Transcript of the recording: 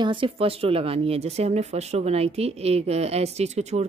यहाँ से first row लगानी है। जैसे हमने फर्स्ट रो बनाई थी एक एज स्टिच को छोड़।